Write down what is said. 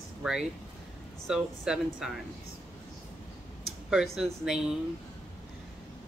Right? So 7 times. Person's name.